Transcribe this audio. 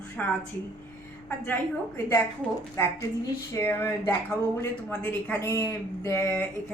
আছেই। আর যাই হোক, দেখো একটা জিনিস দেখাবো বলে তোমাদের এখানে।